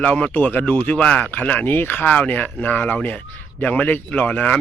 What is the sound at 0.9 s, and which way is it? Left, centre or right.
Speech, centre.